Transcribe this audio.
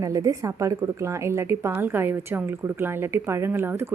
நல்லது. சாப்பாடு கொடுக்கலாம், இல்லாட்டி பால் காய வச்சு அவங்களுக்கு கொடுக்கலாம், இல்லாட்டி பழங்களாவது.